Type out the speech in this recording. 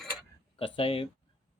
ก็ใส่